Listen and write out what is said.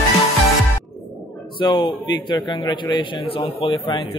So, Victor, congratulations on qualifying to